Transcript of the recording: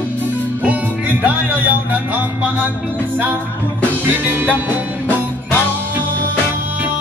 Ug indayayaw na ang paantusa, ining dakong gugma.